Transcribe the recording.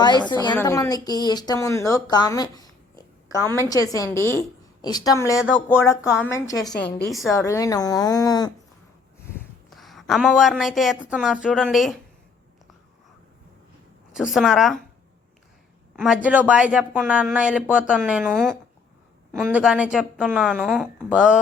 Voice ఎంతమందికి ఇష్టం ఉందో కామెంట్ చేసేయండి. ఇష్టం లేదో కూడా కామెంట్ చేసేయండి, సరేనా? అమ్మవారిని అయితే ఎత్తుతున్నారు చూడండి, చూస్తున్నారా? మధ్యలో బాయ్ చెప్పకుండా అన్న వెళ్ళిపోతాను నేను, ముందుగానే చెప్తున్నాను.